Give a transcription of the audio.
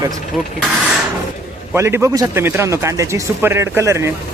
Okay, quality बघू शकता मित्रांनो कांद्याची, सुपर रेड कलरने.